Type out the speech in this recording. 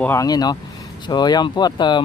Buhangin, no. So yan po at